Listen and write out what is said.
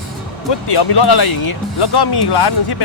ก๋วยเตี๋ยวมีรสอะไรอย่างนี้ แล้วก็มีอีกร้านหนึ่งที่เป็น